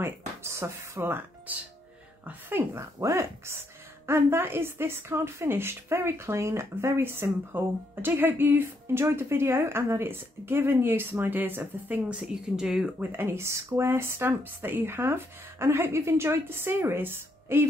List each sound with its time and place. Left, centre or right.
0.0 s a woman's voice: right; by 12.9 s centre
13.1 s a woman's voice: right